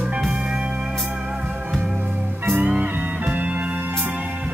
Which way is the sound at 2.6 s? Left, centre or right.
Right.